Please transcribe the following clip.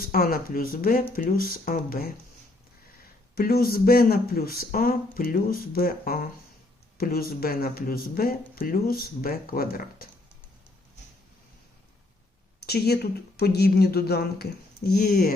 А на плюс Б плюс АБ. Плюс Б на плюс А плюс БА. Плюс Б на плюс Б плюс Б квадрат. Чи є тут подібні доданки? Є.